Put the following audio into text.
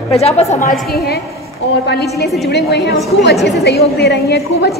प्रजापत समाज के हैं और पाली जिले से जुड़े हुए हैं और खूब अच्छे से सहयोग दे रही हैं, खूब अच्छे।